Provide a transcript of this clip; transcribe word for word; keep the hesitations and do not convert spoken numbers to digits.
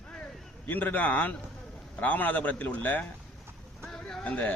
இன்று நான் ராமநாதபுரத்தில் உள்ள அந்த.